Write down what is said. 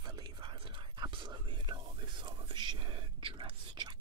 For Levi's, and I absolutely adore this sort of shirt dress jacket.